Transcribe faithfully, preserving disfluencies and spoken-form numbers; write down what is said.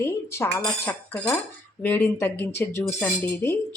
చాలా చక్కగా వేడిని తగ్గించే జ్యూస్ అండి ఇది.